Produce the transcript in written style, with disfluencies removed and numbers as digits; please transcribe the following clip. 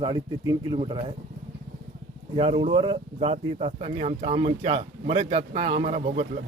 2.5 ते 3 किलोमीटर आहे. या रोडवर जात येत असताना आमच्या मरत यातना आम्हाला.